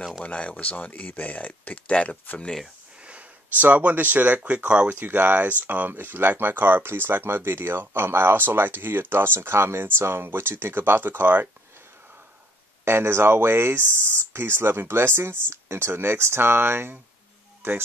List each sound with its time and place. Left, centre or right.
0.2 s speech: left
3.1 s speech: right
12.8 s speech: right